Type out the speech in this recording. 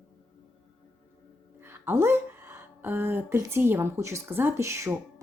Але, тельці, я вам хочу сказати, що